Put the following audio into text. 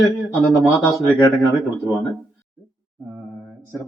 அந்தந்த மாவட்ட ஆஸ்பத்திரி கேட்டீங்கன்னாவே கொடுத்துருவாங்க. சிறப்பு.